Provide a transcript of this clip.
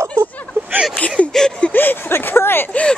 The current.